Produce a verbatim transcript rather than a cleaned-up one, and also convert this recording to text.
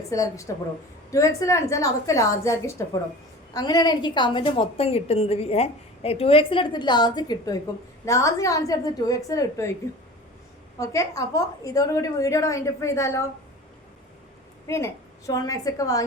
എക്സലാർക്ക് ഇഷ്ടപ്പെടും. To Excel കാണിച്ചാൽ അതൊക്കെ ലാർജാർക്ക് ഇഷ്ടപ്പെടും. അങ്ങനെയാണ് എനിക്ക് കമൻറ്റ് മൊത്തം കിട്ടുന്നത്. ഏ ടു എക്സൽ എടുത്തിട്ട് ലാർജ് കിട്ടുമായിരിക്കും, ലാർജ് കാണിച്ചെടുത്ത് ടു എക്സൽ കിട്ടുമായിരിക്കും. ഓക്കെ, അപ്പോൾ ഇതോടുകൂടി വീഡിയോയുടെ വൈൻഡപ്പ് ചെയ്താലോ? പിന്നെ ഷോൺ മാക്സ് ഒക്കെ വാങ്ങി.